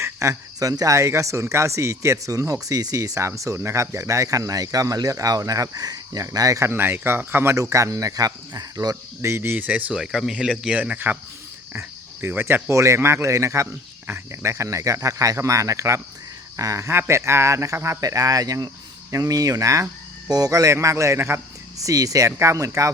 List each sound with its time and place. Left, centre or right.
0.0 s speech: right
7.5 s speech: right
9.3 s speech: right
9.6 s speech: centre
11.7 s cricket: right
12.3 s speech: right
21.2 s speech: right
21.8 s speech: right